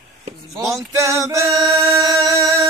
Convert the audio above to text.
Zbog tebe.